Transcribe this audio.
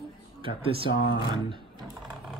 Got this on.